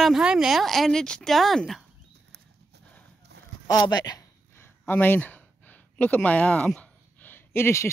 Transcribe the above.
I'm home now and it's done. Oh, but, I mean, look at my arm. It is just